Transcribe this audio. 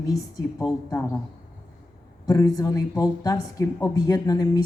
Місті Полтава. Призваний Полтавським об'єднаним.